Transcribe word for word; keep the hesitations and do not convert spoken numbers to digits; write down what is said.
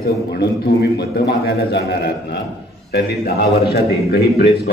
म्हणून तुम्ही मतं मागायला जाणार आहात ना, त्यांनी दहा वर्षात एकही प्रेस.